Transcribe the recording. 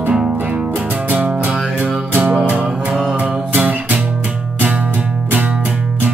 I am the boss.